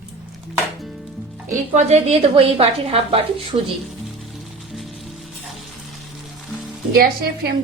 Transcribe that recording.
এই পর্যায়ে দিয়ে দেবো এই বাটির হাফ বাটি সুজি। গ্যাসের ফ্লেম।